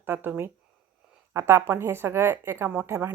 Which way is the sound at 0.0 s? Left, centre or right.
Right.